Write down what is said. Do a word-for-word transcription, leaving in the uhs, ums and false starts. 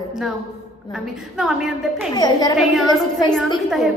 Não. Não. A minha, não, a minha depende. É, já era tem ano, tem ano que tá.